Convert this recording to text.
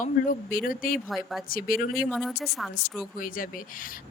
লোক বেরোতেই ভয় পাচ্ছে, বেরোলেই মনে হচ্ছে সানস্ট্রোক হয়ে যাবে।